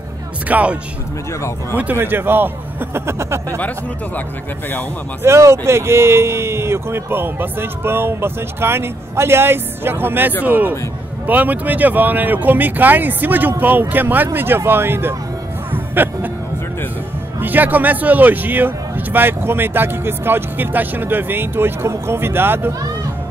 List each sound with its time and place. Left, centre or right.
0.5 s speech: centre
2.0 s speech: right
3.4 s speech: left
5.2 s speech: right
15.7 s music: right
17.4 s speech: right